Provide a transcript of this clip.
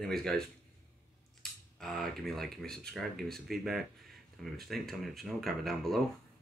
Anyways, guys, give me a like, give me a subscribe, give me some feedback. Tell me what you think, tell me what you know, comment down below.